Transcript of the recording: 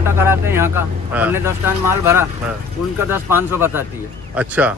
कराते हैं यहाँ का। हमने 10 टन माल भरा, उनका 10,500 बताती है। अच्छा।